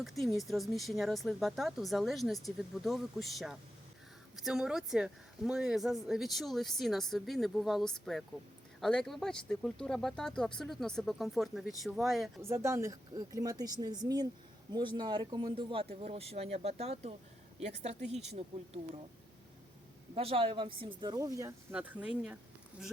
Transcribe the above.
Ефективність розміщення рослин батату в залежності від будови куща. В цьому році ми відчули всі на собі небувалу спеку. Але, як ви бачите, культура батату абсолютно себе комфортно відчуває. За даних кліматичних змін можна рекомендувати вирощування батату як стратегічну культуру. Бажаю вам всім здоров'я, натхнення.